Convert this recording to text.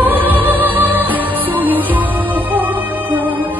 所有烛火的。